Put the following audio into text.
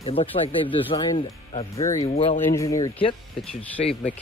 It looks like they've designed a very well-engineered kit that should save